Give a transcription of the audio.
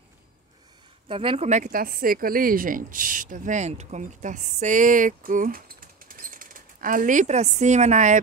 Tá vendo como é que tá seco ali, gente? Tá vendo como que tá seco? Ali pra cima, na época.